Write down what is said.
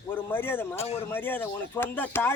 ஒரு மரியாதைம்மா, ஒரு மரியாதை. உனக்கு சொந்த தாய்.